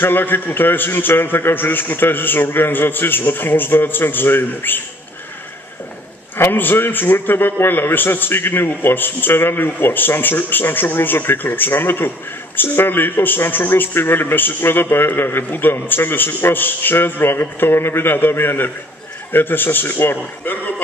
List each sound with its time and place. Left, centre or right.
0.0 s a man's voice: left
6.3 s a man's voice: left